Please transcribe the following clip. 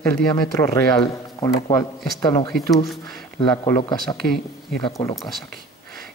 El diámetro real, con lo cual esta longitud la colocas aquí y la colocas aquí.